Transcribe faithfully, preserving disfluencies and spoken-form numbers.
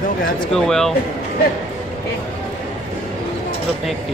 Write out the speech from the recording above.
Let's go, Will. Look, Nick.